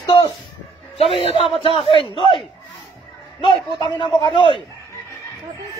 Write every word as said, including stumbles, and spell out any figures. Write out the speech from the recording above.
Bastos! Sabihin niyo dapat sa akin, Noy! Noy, putang ina mo ka, Noy!